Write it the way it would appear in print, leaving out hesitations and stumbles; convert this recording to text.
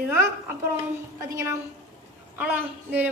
இதுதான். அப்புறம் பார்த்தீங்கன்னா அவ்வளோ. இந்த.